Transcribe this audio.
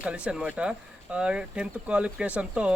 కలిసి అనమాట 10th క్వాలిఫికేషన్తో.